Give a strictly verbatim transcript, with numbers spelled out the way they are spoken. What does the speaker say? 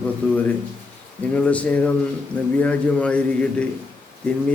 പത്ത് വരെ. നിങ്ങളുടെ സ്നേഹം നിർവ്യാജമായിരിക്കട്ടെ. തിന്മ.